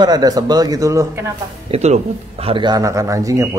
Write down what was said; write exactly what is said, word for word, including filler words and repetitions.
Ada sebel gitu loh. Kenapa? Itu loh, Put, harga anakan anjing ya, Put.